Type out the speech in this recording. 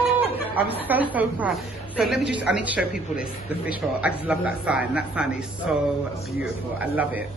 I'm so, so proud. So let me just, I need to show people this, the fish roll. I just love that sign. That sign is so beautiful. I love it.